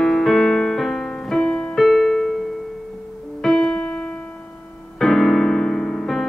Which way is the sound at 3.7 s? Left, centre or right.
Centre.